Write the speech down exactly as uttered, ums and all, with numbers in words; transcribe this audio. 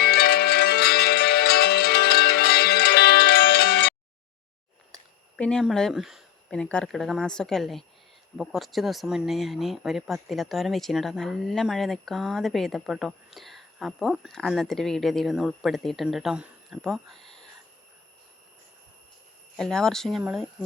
പിന്നെ നമ്മൾ പിന്നെ കർക്കിടക മാസമൊക്കെ അല്ലേ, അപ്പോൾ കുറച്ച് ദിവസം മുന്നേ ഞാൻ ഒരു പത്തിലത്തോരൻ വെച്ചിട്ടുണ്ട്. നല്ല മഴ നിൽക്കാതെ പെയ്തപ്പോൾ കേട്ടോ. അപ്പോൾ അന്നത്തെ ഒരു വീഡിയോ ഇതിലൊന്ന് ഉൾപ്പെടുത്തിയിട്ടുണ്ട് കേട്ടോ. അപ്പോൾ എല്ലാ വർഷവും നമ്മൾ.